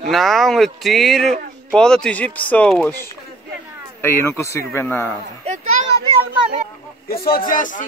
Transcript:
Não atire, pode atingir pessoas. Aí eu não consigo ver nada. Eu estava a ver uma. Eu só dizia assim.